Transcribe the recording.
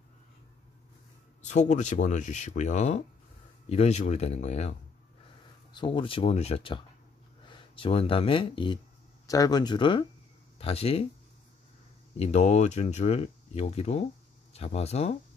속으로 집어넣어 주시고요. 이런 식으로 되는 거예요. 속으로 집어넣으셨죠. 집어넣은 다음에 이 짧은 줄을 다시 이 넣어준 줄 여기로 잡아서.